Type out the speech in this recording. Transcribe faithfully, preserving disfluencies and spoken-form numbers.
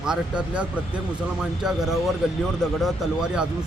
महाराष्ट्रातल्या प्रत्येक मुसलमानच्या घरावर, गल्लीवर दगडं, तलवारी अजून.